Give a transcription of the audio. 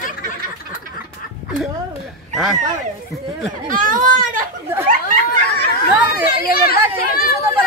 ¿Ah? Ahora. No, de verdad que yo estoy diciendo para